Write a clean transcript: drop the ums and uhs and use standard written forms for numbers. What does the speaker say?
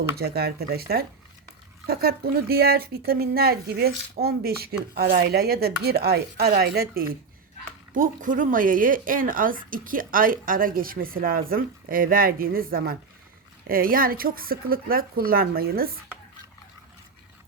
Olacak arkadaşlar. Fakat bunu diğer vitaminler gibi 15 gün arayla ya da bir ay arayla değil. Bu kuru mayayı en az 2 ay ara geçmesi lazım verdiğiniz zaman. Yani çok sıklıkla kullanmayınız.